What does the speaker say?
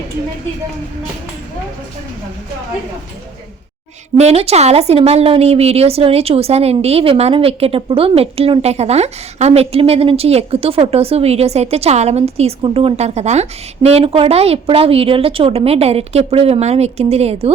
నేను చాలా సినిమాల్లోని వీడియోస్లోని చూశానండి. విమానం ఎక్కేటప్పుడు మెట్లు ఉంటాయి కదా, ఆ మెట్ల మీద నుంచి ఎక్కుతూ ఫొటోస్ వీడియోస్ అయితే చాలామంది తీసుకుంటూ ఉంటారు కదా. నేను కూడా ఎప్పుడు ఆ వీడియోలో చూడడమే, డైరెక్ట్గా ఎప్పుడు విమానం ఎక్కింది లేదు.